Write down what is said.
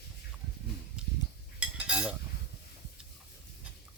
Enggak.